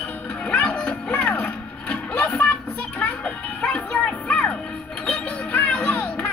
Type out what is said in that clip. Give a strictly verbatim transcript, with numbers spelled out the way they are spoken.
Mighty Mo. Miss that chipmunk, 'cause you're slow. Yippee-ki-yay.